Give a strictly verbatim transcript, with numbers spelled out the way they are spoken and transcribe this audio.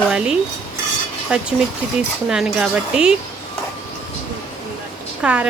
పచ్చిమిర్చి తీసుకున్నాను కాబట్టి కారం.